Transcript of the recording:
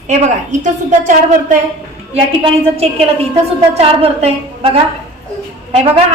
हे बघा, इथं सुद्धा 4 भरतंय. या ठिकाणी जर चेक केलं तर इथं सुद्धा 4 भरतंय. बघा, हे बघा.